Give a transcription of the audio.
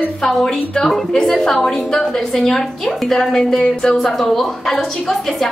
El favorito, es el favorito del señor Kim. Literalmente se usa todo. A los chicos que se